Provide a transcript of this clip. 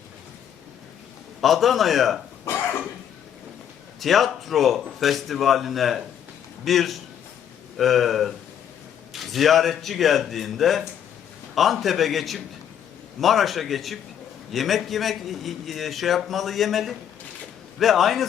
Adana'ya tiyatro festivaline bir ziyaretçi geldiğinde Antep'e geçip Maraş'a geçip yemek şey yapmalı, yemeli ve aynı.